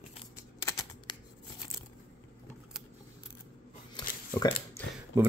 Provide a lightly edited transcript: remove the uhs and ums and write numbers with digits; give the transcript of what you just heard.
Okay, moving